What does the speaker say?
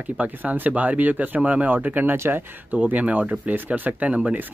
बाकी पाकिस्तान से बाहर भी जो कस्टमर हमें ऑर्डर करना चाहे तो वो भी हमें ऑर्डर प्लेस कर सकता है। नंबर।